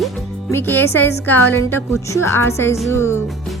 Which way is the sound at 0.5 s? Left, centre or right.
Left.